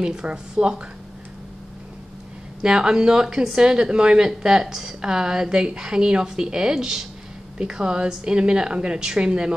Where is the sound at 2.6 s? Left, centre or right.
Centre.